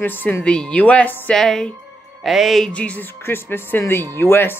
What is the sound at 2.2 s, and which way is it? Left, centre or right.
Speech, centre.